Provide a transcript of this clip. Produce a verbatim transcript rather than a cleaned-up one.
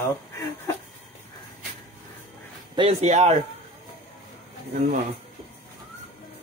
Ito yung C R. Tingnan mo.